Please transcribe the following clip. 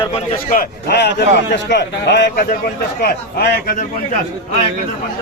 50 কয়, হ্যাঁ, 1050 কয়, হ্যাঁ, 1050 কয়, হ্যাঁ, 1050, হ্যাঁ, 1050।